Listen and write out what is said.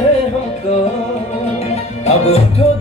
हमको अब उठो।